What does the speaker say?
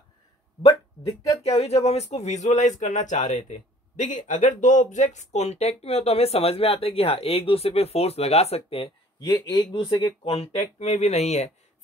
But दिक्कत क्या हुई जब हम इसको विजुअलाइज करना चाह रहे थे। देखिए अगर दो ऑब्जेक्ट्स कांटेक्ट में हो तो हमें समझ में आता है कि हाँ एक दूसरे पे फोर्स लगा सकते हैं, ये एक दूसरे के कांटेक्ट में भी नहीं है।